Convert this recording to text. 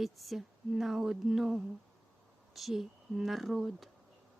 На одного чи народ.